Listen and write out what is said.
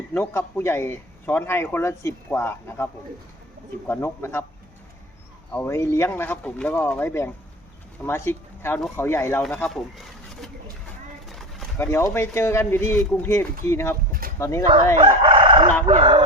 นกครับผู้ใหญ่ช้อนให้คนละ10กว่านะครับผม10กว่านกนะครับ เอาไว้เลี้ยงนะครับ ผมแล้วก็ไว้แบ่ง สมาชิกชาวนกเขาใหญ่เรานะครับ ผม ก็เดี๋ยวไปเจอกันอยู่ที่กรุงเทพอีกทีนะครับ ตอนนี้ก็จะได้อำลาผู้ใหญ่